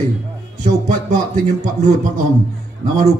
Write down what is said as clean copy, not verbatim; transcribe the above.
Sha u paidbah te ngim pat nud ban ong. Namar u